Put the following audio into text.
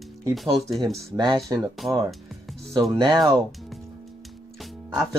He posted him smashing the car. So now I feel